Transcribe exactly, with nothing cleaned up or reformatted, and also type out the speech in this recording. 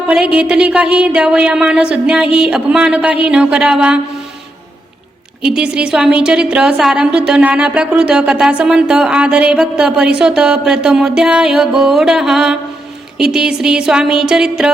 फळे घेतली काही, द्यावया मान सुज्ञाही, अपमान काही न करावा. इति श्री स्वामी चरित्र सारामृत नाना प्राकृत कथा समंत आदरे भक्त परिसोत प्रथमोध्याय गोडहा. इति श्री स्वामी चरित्र.